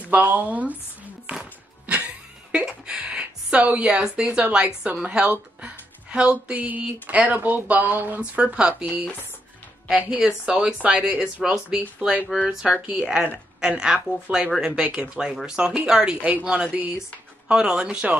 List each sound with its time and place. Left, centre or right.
0.0 s speech: right
1.3 s a sound: centre
5.0 s speech: centre
17.5 s speech: centre